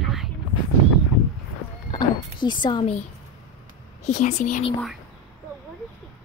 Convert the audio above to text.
Oh, he saw me. He can't see me anymore.